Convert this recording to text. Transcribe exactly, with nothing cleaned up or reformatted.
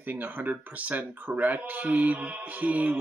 one hundred percent correct. He, he.